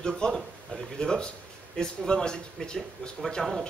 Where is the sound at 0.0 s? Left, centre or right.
Centre.